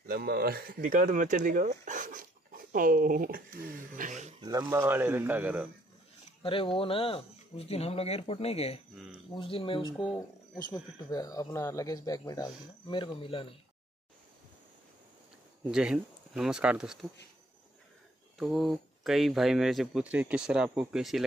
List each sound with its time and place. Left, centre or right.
0.1 s speech: right
4.4 s speech: centre
6.4 s speech: left
15.7 s speech: centre
18.4 s speech: centre